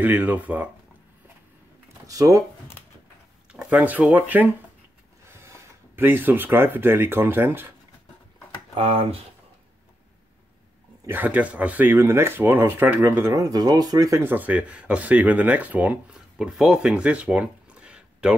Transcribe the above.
Really love that. So, thanks for watching. Please subscribe for daily content. And yeah, I guess I'll see you in the next one. I was trying to remember there's always three things I see. I'll see you in the next one. But four things this one. Don't